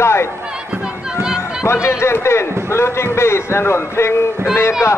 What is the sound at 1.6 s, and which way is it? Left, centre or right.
A man's voice, left.